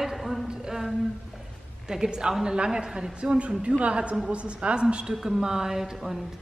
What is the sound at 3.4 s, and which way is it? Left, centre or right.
A woman's voice, right.